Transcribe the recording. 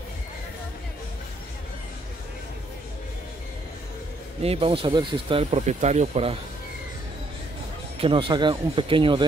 Y vamos a ver si está el propietario para que nos haga un pequeño